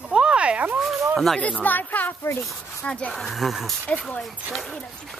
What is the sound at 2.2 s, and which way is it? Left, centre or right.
Speech, left.